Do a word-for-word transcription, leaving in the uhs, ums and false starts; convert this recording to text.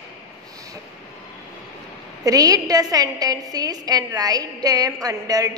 Read the sentences and write them under.